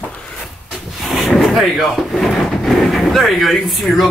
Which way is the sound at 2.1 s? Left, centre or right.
Centre.